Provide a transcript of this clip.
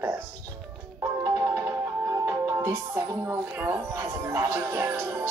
Best. This 7-year-old girl has a magic gift.